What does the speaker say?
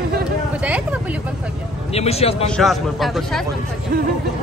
Вы до этого были в Бангкоке? Не, мы сейчас в Бангкоке. Сейчас мы в Бангкоке. Да, вы сейчас в Бангкоке.